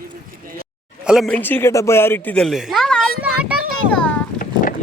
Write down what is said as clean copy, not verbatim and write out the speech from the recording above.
ಅಲ್ಲ, ಮೆಣಸಿನ್ಕಾಯಿ ಡಬ್ಬ ಯಾರು ಇಟ್ಟಿದ್ದಲ್ಲಿ? ನಾವು ಅಲ್ಲಿ ಆಟ ಆಡ್ತಾ ಇದ್ದೋ.